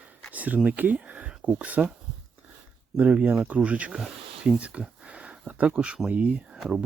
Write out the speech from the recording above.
Сірники, кукса, дерев'яна кружечка фінська, а також мої роботи.